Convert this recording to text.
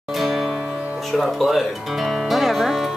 What should I play? Whatever.